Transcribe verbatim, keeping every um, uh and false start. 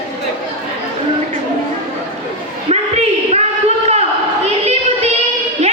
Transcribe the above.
ಮಂತ್ರಿ, ಬಾ ಕೂತ್ಕೋ. ಇರ್ಲಿ ಬುದ್ಧಿ.